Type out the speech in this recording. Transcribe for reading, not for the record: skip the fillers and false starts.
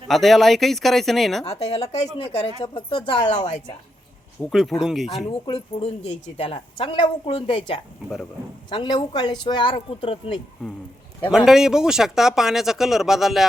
आता याला काहीच करायचं नाही ना? आता ह्याला काहीच नाही करायचं, फक्त जाळ लावायचा. उकळी फोडून घ्यायची. आणि उकळी फोडून घ्यायची, त्याला चांगल्या उकळून द्यायच्या. बरोबर. चांगल्या उकळल्याशिवाय आरक उतरत नाही. मंडळी, बघू शकता पाण्याचा कलर बदलला.